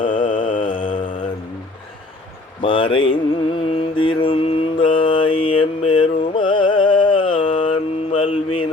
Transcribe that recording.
மறைந்திருந்தாய் எம்பெருமான். வல்வினை.